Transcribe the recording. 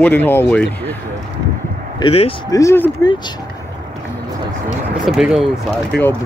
Wooden hallway. It is? This is a bridge? It's a big old.